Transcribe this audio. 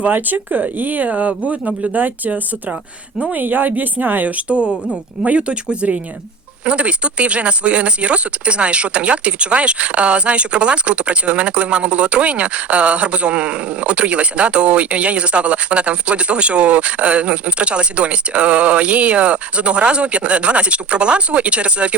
Диванчик и будет наблюдать с утра. Ну и я объясняю, что, ну, мою точку зрения. Ну дивись, тут ти вже на свій розсуд, ти знаєш, що там, як ти відчуваєш. Знаю, що пробаланс круто працює. У мене коли в мами було отруєння, гарбузом отруїлася, да, то я її заставила, вона там вплоть до того, що ну, втрачала свідомість. Їй з одного разу 12 штук пробалансу і через пів.